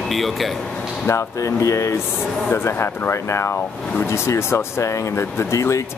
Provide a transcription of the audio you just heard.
Be okay. Now, if the NBA doesn't happen right now, would you see yourself staying in the D League?